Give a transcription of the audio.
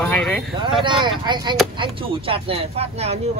Hay đấy. Đấy này, anh chủ chặt này, phát nào như.